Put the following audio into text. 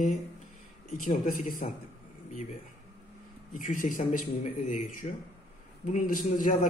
2.8 santim gibi. 285 mm diye geçiyor. Bunun dışında cihaz.